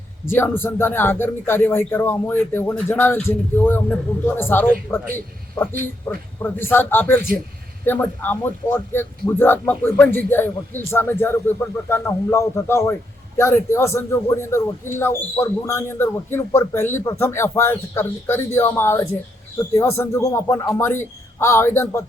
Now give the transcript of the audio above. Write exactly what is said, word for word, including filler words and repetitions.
જે અનુસંધાને આગળની કાર્યવાહી કરવા અમોએ તેઓને જણાવેલ છે અને તેઓએ અમને પૂરતો અને સારો પ્રતિ પ્રતિ પ્રતિસાદ આપેલ છે. તેમજ આમોદ કોર્ટ કે ગુજરાતમાં કોઈપણ જગ્યાએ વકીલ સામે જ્યારે કોઈપણ પ્રકારના હુમલાઓ થતા હોય ત્યારે તેવા સંજોગોની અંદર વકીલના ઉપર ગુનાની અંદર વકીલ ઉપર પહેલી પ્રથમ એફઆઈઆર કરી દેવામાં આવે છે. તો તેવા સંજોગોમાં પણ અમારી આ આવેદનપત્ર.